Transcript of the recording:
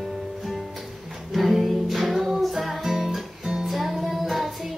ไม่เข้าใจ เธอนั่นแหละที่